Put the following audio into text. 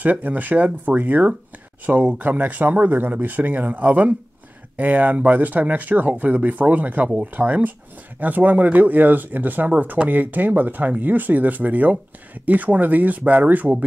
Sit in the shed for a year. So come next summer, they're going to be sitting in an oven. And by this time next year, hopefully they'll be frozen a couple of times. And so what I'm going to do is in December of 2018, by the time you see this video, each one of these batteries will be